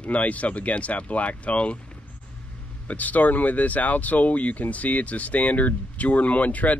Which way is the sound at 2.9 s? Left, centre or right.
Left.